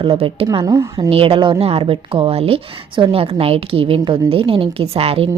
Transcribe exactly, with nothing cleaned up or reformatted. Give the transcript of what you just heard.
పెట్టి మనం నీడలోనే ఆరబెట్టుకోవాలి. సో నాకు నైట్కి ఈవెంట్ ఉంది. నేను ఇంక ఈ శారీని.